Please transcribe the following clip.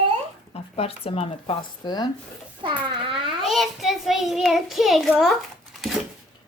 A w paczce mamy pasty. Tak. Jeszcze coś wielkiego.